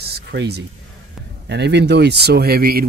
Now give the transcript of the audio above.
It's crazy. And even though it's so heavy, it